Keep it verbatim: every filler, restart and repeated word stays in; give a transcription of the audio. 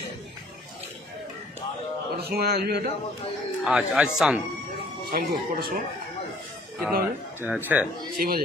কটার সময় আসবে এটা? आज आज शाम। शाम को কটার সময়? कितना बजे? छः। छः बजे।